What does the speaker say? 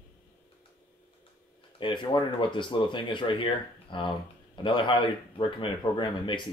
And if you're wondering what this little thing is right here, another highly recommended program, and makes it